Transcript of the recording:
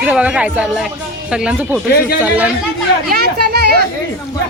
इकडे बघा काय चाललंय, सगळ्यांचं फोटोशूट चाललंय. या, चला या.